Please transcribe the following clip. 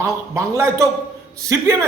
বাংলায় তো সিপিএম।